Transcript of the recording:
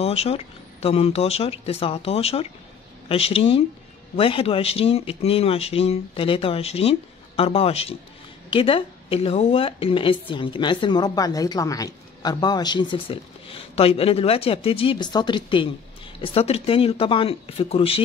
18 19 20 21 22 23 24. كده اللي هو المقاس، يعني مقاس المربع اللي هيطلع معايا 24 سلسلة. طيب أنا دلوقتي هبتدي بالسطر التاني. السطر التاني طبعا في الكروشيه.